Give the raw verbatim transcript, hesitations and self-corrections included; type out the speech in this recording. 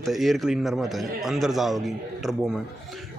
Air cleaner में है अंदर जाओगी टर्बो में।